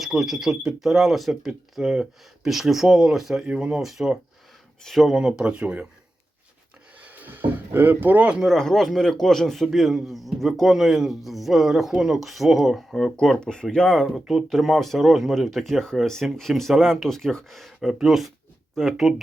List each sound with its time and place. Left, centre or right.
0.0 s a man's voice: centre
7.0 s a sound: right
8.4 s a man's voice: centre